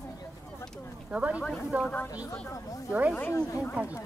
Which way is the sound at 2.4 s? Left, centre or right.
Left.